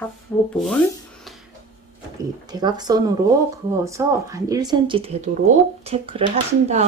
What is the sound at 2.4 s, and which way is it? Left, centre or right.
Speech, centre.